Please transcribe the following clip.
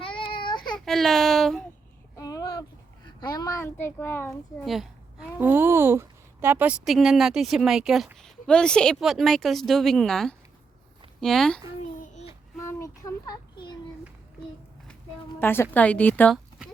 Hello. Hello. I'm on the ground. So Yeah. Ooh. Tapos tingnan natin si Michael. We'll see if what Michael's doing na. Yeah? Mommy, Mommy, come back here and you film. Pasok tayo dito.